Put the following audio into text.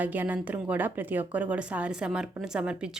అనంతరం కూడా ప్రతి ఒక్కరు కూడా సారి సమర్పణ సమర్పించు.